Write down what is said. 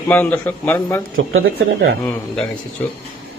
মারুন দর্শক, মারুন মারুন। চোখটা দেখছেন এটা? দেখাইছি চোখ।